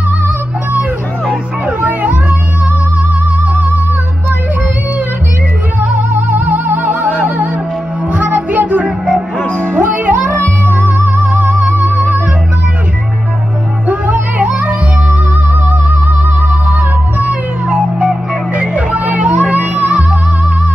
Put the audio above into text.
Help my. O Here, help my hierdie keer. Gaan dit weer doen. O Here, help my. O Here, help my. O Here,